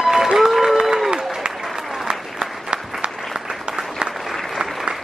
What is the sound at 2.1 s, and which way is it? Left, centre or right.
Applause, right.